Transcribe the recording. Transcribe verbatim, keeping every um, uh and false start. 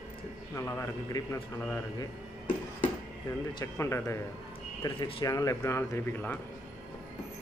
நல்லா தான் இருக்குது, கிரிப்னஸ் நல்லா தான் இருக்குது. இது வந்து செக் பண்ணுறது three sixty angle எப்படி வேணாலும் திருப்பிக்கலாம்.